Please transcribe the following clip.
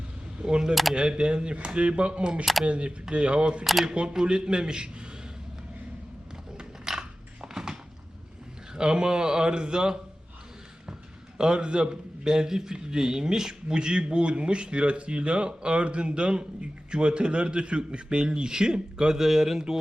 Onda bir benzin filtreye bakmamış, benzin filtreyi, hava filtreyi kontrol etmemiş. Ama arıza benzin filtreymiş. Bujiyi bozmuş sırasıyla, ardından cıvataları da sökmüş belli ki. Gaz ayarında.